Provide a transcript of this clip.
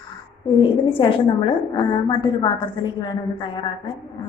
ഇതിന് ശേഷം നമ്മൾ മറ്റൊരു പാത്രത്തിലേക്ക് വേണം ഇത് തയ്യാറാക്കാൻ.